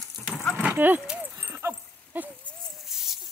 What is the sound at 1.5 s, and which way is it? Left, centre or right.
Dog, right.